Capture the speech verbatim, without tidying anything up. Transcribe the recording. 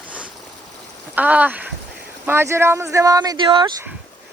Ah, maceramız devam ediyor.